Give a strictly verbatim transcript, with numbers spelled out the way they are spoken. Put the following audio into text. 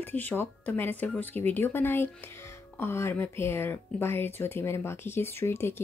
थी शॉप, तो मैंने सिर्फ उसकी वीडियो बनाई और मैं फिर बाहर जो थी मैंने बाकी की स्ट्रीट देखी।